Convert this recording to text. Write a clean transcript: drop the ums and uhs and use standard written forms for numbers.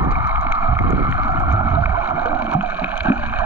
(no speech)